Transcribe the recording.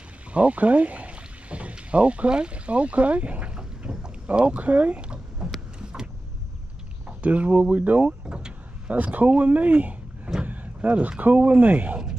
Okay. Okay. Okay. Okay. This is what we doing? That's cool with me. That is cool with me.